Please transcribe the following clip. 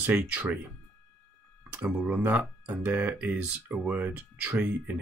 Say tree, and we'll run that, and there is a word tree in.